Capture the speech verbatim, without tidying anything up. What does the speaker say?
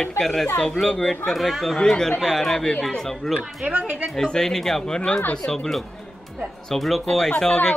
Wait कर रहे हैं, सब लोग वेट कर रहे हैं, कभी घर पे आ रहा है बेबी, सब लोग। ऐसा ही नहीं कि अपन लोग, बस सब लोग, सब लोग को ऐसा हो गया।